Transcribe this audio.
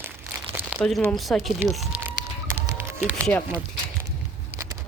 Ödül maması hak ediyorsun. Hiçbir şey yapmadım.